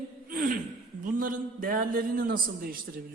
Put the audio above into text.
Bunların değerlerini nasıl değiştirebiliyoruz?